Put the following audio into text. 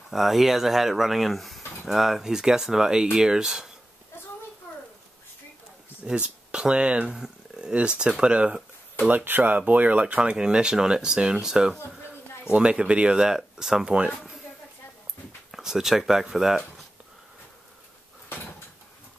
He hasn't had it running in, he's guessing about 8 years. That's only for street bikes. His plan is to put a Boyer electronic ignition on it soon, so we'll make a video of that at some point. So check back for that.